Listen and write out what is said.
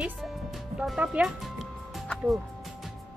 Totop ya. Tuh.